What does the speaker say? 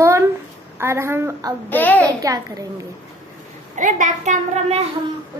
और हम अब देखते हैं क्या करेंगे। अरे बैक कैमरा में हम।